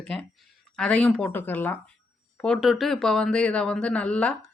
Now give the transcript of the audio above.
அதையும் போட்டுக்கலாம். போட்டுட்டு இப்போ வந்து இதை வந்து நல்லா.